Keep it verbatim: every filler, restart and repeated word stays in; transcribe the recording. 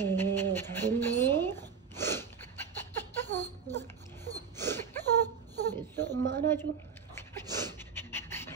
잘했네. 그랬어? 엄마 안아줘.